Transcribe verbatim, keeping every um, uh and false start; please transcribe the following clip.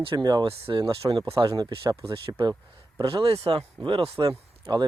Іншим я ось на щойно посаджену підщепу защепив, прижилися, виросли, але.